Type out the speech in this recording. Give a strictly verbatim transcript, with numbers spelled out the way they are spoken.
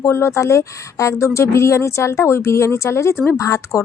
বললো তাহলে একদম যে বিরিয়ানি চালটা, ওই বিরিয়ানি চালেরই তুমি ভাত করো।